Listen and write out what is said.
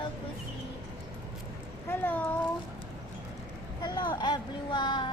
Pussy. Hello. Hello everyone.